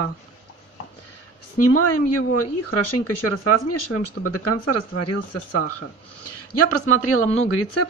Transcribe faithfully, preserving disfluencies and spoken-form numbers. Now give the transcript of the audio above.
Снимаем его и хорошенько еще раз размешиваем, чтобы до конца растворился сахар. Я просмотрела много рецептов.